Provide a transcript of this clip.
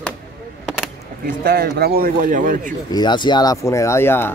Aquí está el Bravo de Guayabal. Y gracias a la funeraria.